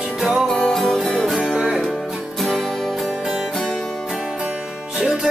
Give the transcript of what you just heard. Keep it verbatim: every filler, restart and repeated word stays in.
She don't look back. She'll take.